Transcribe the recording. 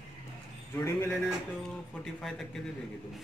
जोड़ी में लेना है तो 45 तक के दे देंगे दोनों।